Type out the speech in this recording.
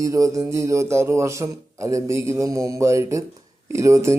25-26 വർഷം ആരംഭിക്കുന്നതിന് മുമ്പായിട്ട് 25.